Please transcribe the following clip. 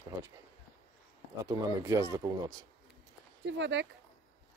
Chodźmy. A tu mamy Gwiazdę Północy. Gdzie Władek?